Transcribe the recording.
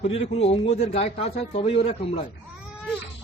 শরীরে কোনো অঙ্গদের গায়ে টাচ হয় তবেই ওরা কামড়ায়।